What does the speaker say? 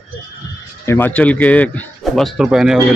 हिमाचल के वस्त्र पहने हुए।